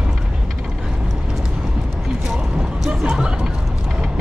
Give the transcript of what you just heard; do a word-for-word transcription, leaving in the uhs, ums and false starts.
以上。